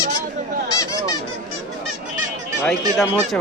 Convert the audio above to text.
ভাই কি দাম হচ্ছে?